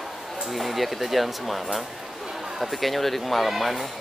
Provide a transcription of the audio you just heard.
Ini dia kita jalan Semarang, tapi kayaknya udah di kemalaman nih.